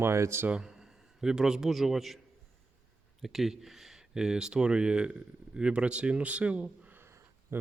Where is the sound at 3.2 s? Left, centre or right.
Centre.